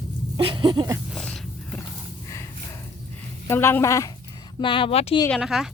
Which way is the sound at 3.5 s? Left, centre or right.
Centre.